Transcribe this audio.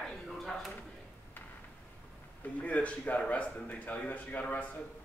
I didn't even know Tasha was dead. But you knew that she got arrested. Didn't they tell you that she got arrested?